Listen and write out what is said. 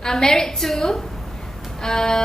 I'm married to.